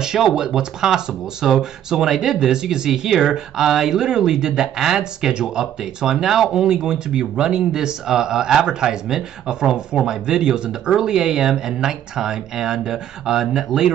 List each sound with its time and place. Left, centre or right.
0.0 s speech: centre